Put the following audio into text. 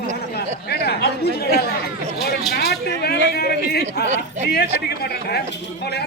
ஏடா, அது மூஞ்சி நல்லா இல்ல. ஒரு நாட்டு வேலைக்காரன் நீயே கட்டிக்க மாட்டேன்ற. அவளை.